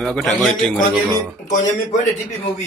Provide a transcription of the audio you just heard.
Mago tang'o iting'o go. Konye mi ponde tipi mo.